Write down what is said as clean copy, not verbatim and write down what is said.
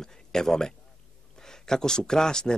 Evo me. Kako su krasne.